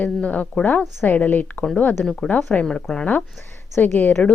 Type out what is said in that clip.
ಕೂಡ ಸೈಡಲ್ಲಿ ಇಟ್ಕೊಂಡು ಅದನ್ನು ಕೂಡ ಫ್ರೈ ಮಾಡ್ಕೊಳ್ಳೋಣ. ಸೊ ಈಗ ಎರಡು.